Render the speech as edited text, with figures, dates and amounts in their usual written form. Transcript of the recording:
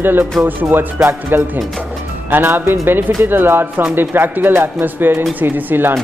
Approach towards practical things. And I've been benefited a lot from the practical atmosphere in CGC Landran.